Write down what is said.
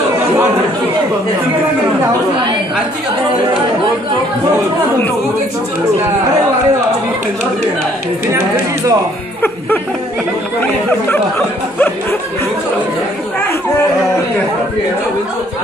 안 튀겨. 그냥 드시소. 그냥 드시소. 왼쪽.